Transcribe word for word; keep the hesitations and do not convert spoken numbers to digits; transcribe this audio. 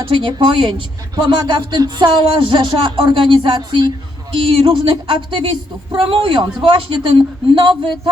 Znaczenie pojęć. Pomaga w tym cała rzesza organizacji i różnych aktywistów, promując właśnie ten nowy